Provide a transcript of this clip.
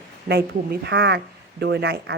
ในภูมิภาค โดยนาย